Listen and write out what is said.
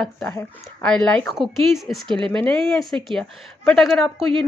लगता है। I like cookies, इसके लिए मैंने ये ऐसे किया। बट अगर आपको ये